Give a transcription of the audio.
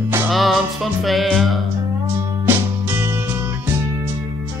Ganz von fern.